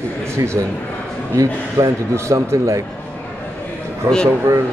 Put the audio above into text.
Season, you plan to do something like crossover?